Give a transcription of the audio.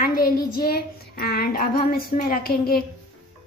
ले लीजिए एंड अब हम इसमें रखेंगे।